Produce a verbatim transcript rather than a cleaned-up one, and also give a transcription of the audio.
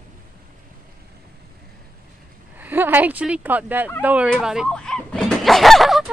I actually caught that. Don't worry about it.